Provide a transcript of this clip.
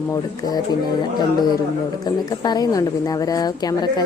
കൊടുക്കുക, പിന്നെ രണ്ടുപേരും ഉമ്മ കൊടുക്കുക എന്നൊക്കെ പറയുന്നുണ്ട്. പിന്നെ അവർ ക്യാമറക്കാർ.